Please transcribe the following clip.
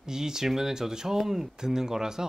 이 질문은 저도 처음 듣는 거라서.